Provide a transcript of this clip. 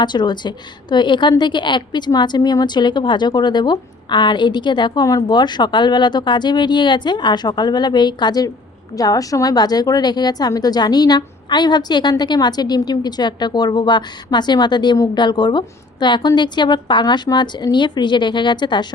মাছ রয়েছে। তো এখান থেকে এক পিস মাছ আমি আমার ছেলেকে ভাজা করে দেবো। আর এদিকে দেখো আমার বর সকালবেলা তো কাজে বেরিয়ে গেছে, আর সকালবেলা কাজে যাওয়ার সময় বাজার করে রেখে গেছে, আমি তো জানিই না। আমি ভাবছি এখান থেকে মাছের ডিম টিম কিছু একটা করব বা মাছের মাথা দিয়ে মুগ ডাল করব। তো এখন দেখছি আবার পাঙাশ মাছ নিয়ে ফ্রিজে রেখে গেছে, তার।